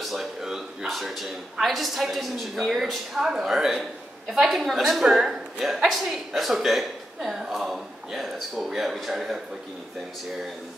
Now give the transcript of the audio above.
Just like you're searching. I just typed in weird Chicago. All right. If I can remember. Cool. Yeah. Actually. That's okay. Yeah. Yeah, that's cool. Yeah, we try to have like unique things here, and.